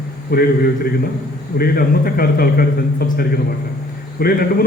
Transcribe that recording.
ഉലയിൽ ഉപയോഗിച്ചിരിക്കുന്ന, ഉലയിൽ അന്നത്തെ കാലത്ത് ആൾക്കാർ സംസാരിക്കുന്ന ഭാഷ. ഉലയിൽ 2-3